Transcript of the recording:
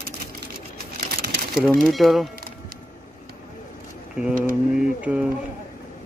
Kilometer.